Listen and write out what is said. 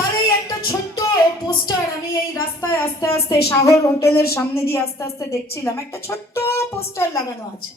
এই একটা ছোট্ট পোস্টার আমি এই রাস্তায় আস্তে আস্তে শাহর হোটেলের সামনে দিয়ে আস্তে আস্তে দেখছিলাম, একটা ছোট্ট পোস্টার লাগানো আছে।